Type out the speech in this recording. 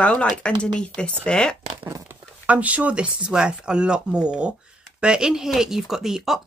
Well, like underneath this bit. I'm sure this is worth a lot more. But in here you've got the